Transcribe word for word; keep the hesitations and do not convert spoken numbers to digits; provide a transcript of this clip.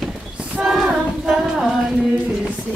Santa Lucia.